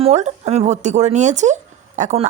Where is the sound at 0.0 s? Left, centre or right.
Right.